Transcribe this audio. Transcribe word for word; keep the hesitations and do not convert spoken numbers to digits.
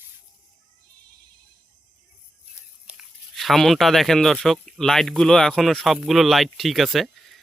সামনটা দেখেন দর্শক, লাইটগুলো এখনও সবগুলো লাইট ঠিক আছে।